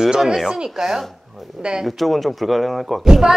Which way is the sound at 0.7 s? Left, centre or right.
Centre.